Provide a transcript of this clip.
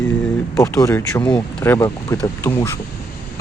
І повторюю, чому треба купити, тому що.